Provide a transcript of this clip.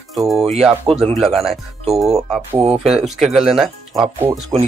तो ये आपको ज़रूर लगाना है। तो आपको फिर उसके कर लेना है, आपको इसको।